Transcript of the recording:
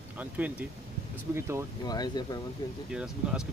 And 20. Let's bring it out. You want Isaiah 5 and 20? Yeah, let's bring out.